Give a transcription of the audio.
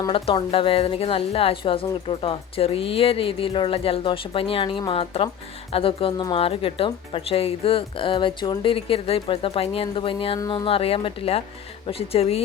നമ്മുടെ തൊണ്ടവേദനയ്ക്ക് നല്ല ആശ്വാസം കിട്ടും കേട്ടോ. ചെറിയ രീതിയിലുള്ള ജലദോഷപ്പനിയാണെങ്കിൽ മാത്രം അതൊക്കെ ഒന്ന് മാറി കിട്ടും. പക്ഷേ ഇത് വെച്ചുകൊണ്ടിരിക്കരുത്. ഇപ്പോഴത്തെ പനി എന്ത് പനിയാണെന്നൊന്നും അറിയാൻ പറ്റില്ല. പക്ഷെ ചെറിയ